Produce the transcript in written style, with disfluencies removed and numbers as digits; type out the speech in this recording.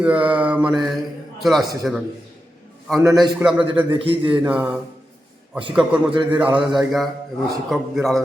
মানে চলে আসছে সেভাবে। অন্যান্য স্কুলে আমরা যেটা দেখি যে না, অশিক্ষক কর্মচারীদের আলাদা জায়গা এবং শিক্ষকদের আলাদা।